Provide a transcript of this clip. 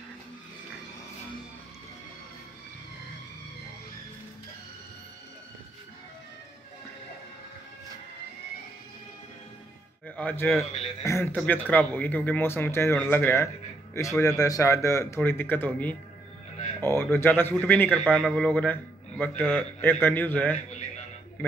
आज तबीयत ख़राब होगी क्योंकि मौसम चेंज होने लग रहा है, इस वजह से शायद थोड़ी दिक्कत होगी और ज़्यादा शूट भी नहीं कर पाया मैं व्लॉग ने। बट एक न्यूज़ है।